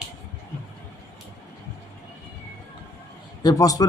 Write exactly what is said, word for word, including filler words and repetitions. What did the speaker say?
এই ফসফেট।